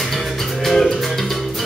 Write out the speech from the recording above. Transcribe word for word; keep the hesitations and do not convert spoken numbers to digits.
And